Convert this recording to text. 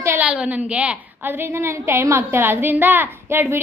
ಇಲ್ಲ ಅಲ್ವ ನನಗೆ, ಅದರಿಂದ ನನಗೆ ಟೈಮ್ ಆಗ್ತಾಯಿಲ್ಲ. ಅದರಿಂದ ಎರಡು ವಿಡಿಯೋ.